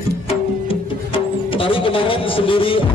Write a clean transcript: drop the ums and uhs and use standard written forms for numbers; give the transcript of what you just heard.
Tari kemarin sendiri.